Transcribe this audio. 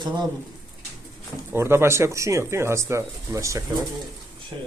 Abi. Orada başka kuşun yok değil mi? Hasta bulaşacak kadar. Şey.